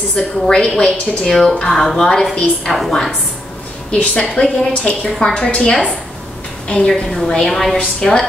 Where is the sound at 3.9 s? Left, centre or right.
Left.